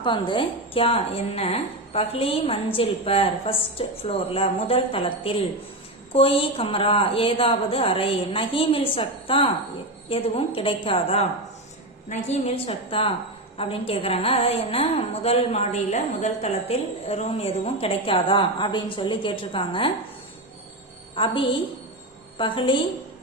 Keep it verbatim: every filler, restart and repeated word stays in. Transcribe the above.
அப்போ வந்து கியா என்ன, பஹ்லி மஞ்சில் பர் ஃபர்ஸ்ட் ஃப்ளோரில் முதல் தளத்தில், கோயி கமரா ஏதாவது அறை, நகி மில் சக்தா எதுவும் கிடைக்காதா, நகி மில் சக்தா அப்படின்னு கேட்குறாங்க. அதாவது என்ன, முதல் மாடியில் முதல் தளத்தில் ரூம் எதுவும் கிடைக்காதா அப்படின்னு சொல்லி கேட்டிருக்காங்க. அபி பஹ்லி.